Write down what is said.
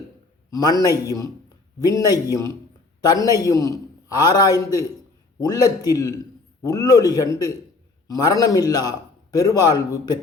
மண்ணையும் விண்ணையும் தன்னையும் ஆராய்ந்து உள்ளத்தில் உள்ளொளி கண்டு மரணமில்லா பெருவாழ்வு.